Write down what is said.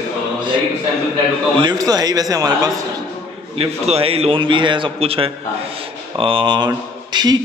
हो जाएगी तो सैंपल फ्लैट रुका हुआ है। लिफ्ट तो है ही वैसे हमारे पास, लिफ्ट तो है ही, लोन भी है, सब कुछ है। और ठीक।